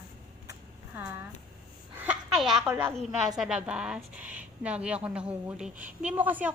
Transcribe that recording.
Ha? Kaya ako lagi nasa labas. Lagi ako nahuhuli. Hindi mo kasi ako